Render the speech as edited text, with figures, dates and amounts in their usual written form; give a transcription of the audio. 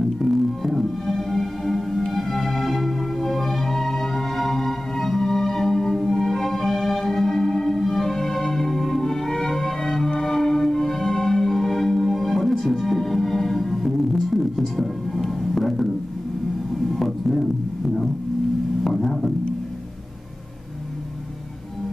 1910. What is history? I mean, history is just a record of what's been, you know, what happened.